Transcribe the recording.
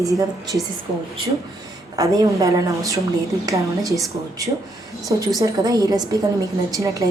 ఈజీగా చేసేసుకోవచ్చు. అదే ఉండాలని అవసరం లేదు, ఇట్లా అయినా చేసుకోవచ్చు. సో చూసారు కదా, ఈ రెసిపీ కానీ మీకు నచ్చినట్లయితే.